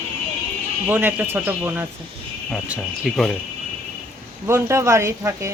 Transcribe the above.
বোন, একটা ছোট বোন আছে। আচ্ছা, কি করে? বোনটা বাড়ি থাকে।